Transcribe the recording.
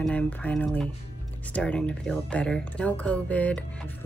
And I'm finally starting to feel better. No COVID.